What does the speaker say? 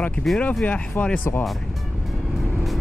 كبيرة فيها حفاري صغار.